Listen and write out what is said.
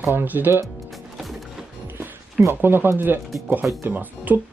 感じで、今こんな感じで1個入ってます。ちょっ